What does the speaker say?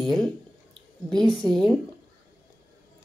பிசியின்.